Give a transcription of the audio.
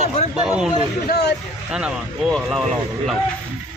બહુ ઊંડું છે. ના ના, ઓ લાવો લાવો લાવો.